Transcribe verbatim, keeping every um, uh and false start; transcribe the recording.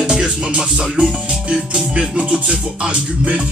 Yes, mama salute. Improvement, not to take for argument.